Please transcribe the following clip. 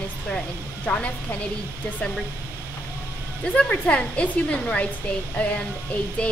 Is threatened. John F. Kennedy, December 10th is Human Rights Day and a day.